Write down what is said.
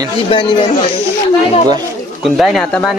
यी बानी बानी। बुवा कुन दाहिने हातमा बानी।